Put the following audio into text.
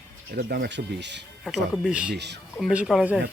এটার দাম 120। 1,20,000। 20। কম বেশি করা যায়?